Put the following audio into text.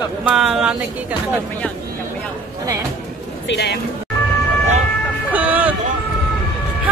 มาร้านไนกี้กันนะคะ ไม่อยากยังไม่อยาก ไหน สีแดง คือ